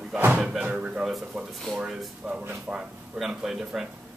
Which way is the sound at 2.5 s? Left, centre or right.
Centre.